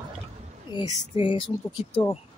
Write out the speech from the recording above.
Es un poquito.